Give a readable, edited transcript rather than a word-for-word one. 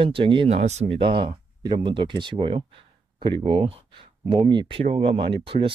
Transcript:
증이 나았습니다. 이런 분도 계시고요. 그리고 몸이 피로가 많이 풀렸습니다.